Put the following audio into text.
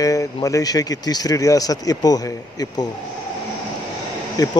Malaysia की तीसरी रियासत इपो है। इपो।